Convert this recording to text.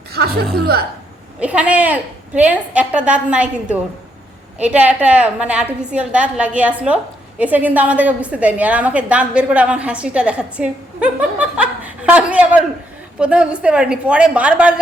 খাসো শুরুয়াত। এখানে ফ্রেন্ডস একটা দাঁত নাই কিন্তু ওর, এটা একটা মানে আর্টিফিশিয়াল দাঁত লাগিয়ে আসলো, এসে কিন্তু আমাদেরকে বুঝতে দেয়নি, আর আমাকে দাঁত বের করে আমার হাসিটা দেখাচ্ছে। আমি আবার প্রথমে বুঝতে পারিনি, পরে বারবার।